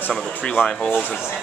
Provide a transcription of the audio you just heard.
Some of the tree line holes and